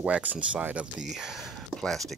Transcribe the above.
Wax inside of the plastic.